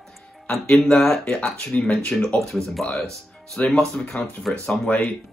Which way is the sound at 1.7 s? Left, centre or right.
Left.